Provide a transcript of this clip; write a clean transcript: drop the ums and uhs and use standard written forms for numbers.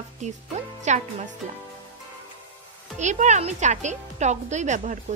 Teaspoon chaat masala. এরপর আমি চাটে টক দই ব্যবহার করছি।